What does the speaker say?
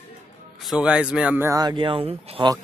So guys मैं आ गया हूँ।